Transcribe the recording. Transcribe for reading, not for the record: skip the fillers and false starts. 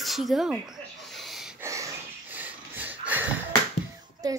She go? There's